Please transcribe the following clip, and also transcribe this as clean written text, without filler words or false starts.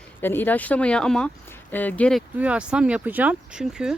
Yani ilaçlamaya ama gerek duyarsam yapacağım. Çünkü